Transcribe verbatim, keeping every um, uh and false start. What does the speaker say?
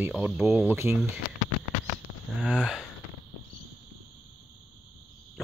Oddball looking uh,